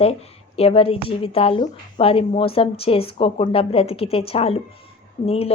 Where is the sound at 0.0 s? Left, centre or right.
Left.